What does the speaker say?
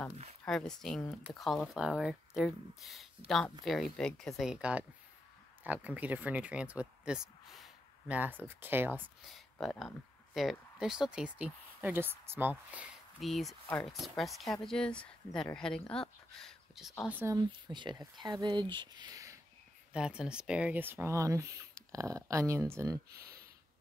Harvesting the cauliflower. They're not very big because they got outcompeted for nutrients with this massive chaos, but they're still tasty. They're just small. These are express cabbages that are heading up, which is awesome. We should have cabbage. That's an asparagus frond, onions and